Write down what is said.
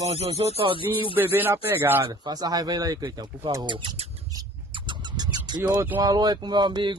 Jojo Todynho e o bebê na pegada. Faça a raiva aí, Cleitão, por favor. E outro, um alô aí pro meu amigo.